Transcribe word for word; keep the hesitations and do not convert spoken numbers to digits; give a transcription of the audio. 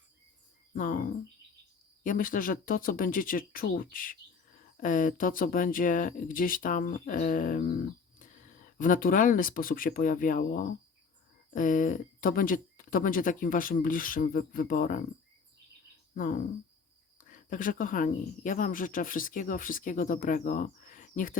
No, ja myślę, że to, co będziecie czuć, to, co będzie gdzieś tam w naturalny sposób się pojawiało, to będzie, to będzie takim waszym bliższym wyborem. No. Także kochani, ja wam życzę wszystkiego, wszystkiego dobrego. Niech te